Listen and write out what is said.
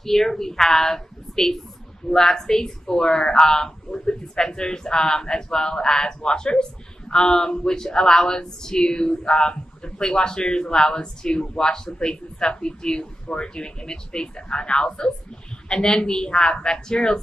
Here we have lab space for liquid dispensers as well as washers, which allow us to, the plate washers allow us to wash the plates and stuff we do for doing image-based analysis. And then we have bacterial